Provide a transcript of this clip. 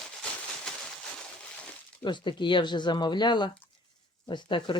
Ось такі я вже замовляла. Ось так.